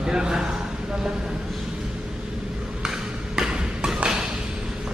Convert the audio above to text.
15. 15.